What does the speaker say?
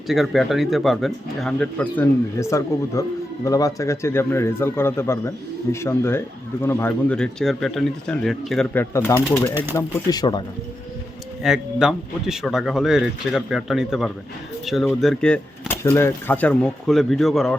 Checker পেয়ারটা নিতে পারবেন। 100% রেসার কবুতর, এগুলো বাচ্চা কাচ্চা দিয়ে আপনারা রেজাল্ট করাতে পারবেন নিঃসন্দেহে। যদি কোনো ভাই বন্ধু রেড চেকার পেয়ারটা নিতে চান, রেড চেকার পেয়ারটার দাম পড়বে একদম 2500 টাকা। একদম 2500 টাকা হলে রেড চেকার পেয়ারটা নিতে পারবেন। আসলে ওদেরকে আসলে খাঁচার মুখ খুলে ভিডিও করা।